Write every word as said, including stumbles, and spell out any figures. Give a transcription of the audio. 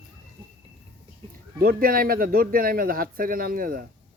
দৌড় দিয়ে নাইমা যা, দৌড় দিয়ে নাইমা যা, হাত সাইডে নাম নিয়ে যা।